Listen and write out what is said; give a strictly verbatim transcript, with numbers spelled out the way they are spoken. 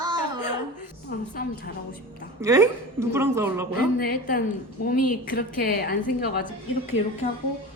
아, 싸움 잘하고 싶다. 예? 누구랑 싸우려고요? 근데 일단 몸이 그렇게 안 생겨가지고 이렇게 이렇게 하고.